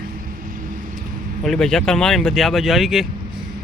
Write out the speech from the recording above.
ઓલી બાજુ ચક્કર મારીને બધી આ બાજુ આવી ગઈ.